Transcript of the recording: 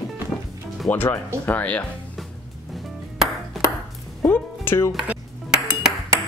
One try. All right, yeah. Whoop, two.